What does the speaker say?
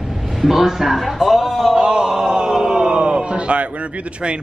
Brossard. Oh! All right, we're going to review the train.